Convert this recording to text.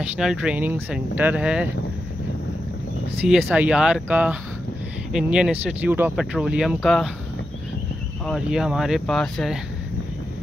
National training centre है CSIR का, Indian institute of petroleum का। और ये हमारे पास है।